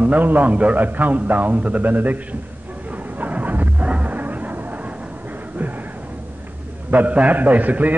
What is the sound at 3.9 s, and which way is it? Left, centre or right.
Music, right.